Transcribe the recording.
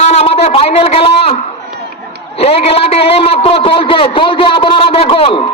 আমাদের ফাইনাল খেলা, সেই খেলাটি এই মাত্র চলছে, আপনারা দেখুন।